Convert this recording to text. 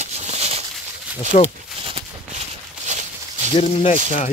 Let's go. Get him the next time.